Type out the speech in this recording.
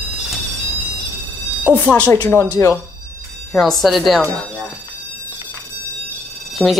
Oh, flashlight turned on too. Here, I'll set it down. Yeah. Can we